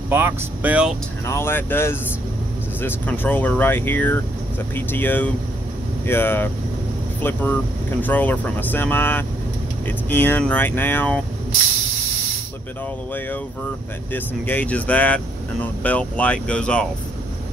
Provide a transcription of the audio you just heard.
Box belt, and all that does is this controller right here. It's a PTO flipper controller from a semi. It's in right now. Flip it all the way over. That disengages that, and the belt light goes off.